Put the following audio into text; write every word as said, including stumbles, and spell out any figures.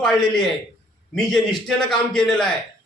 पाळलेली आहे, मी जे निष्ठेनं काम केलेलं आहे.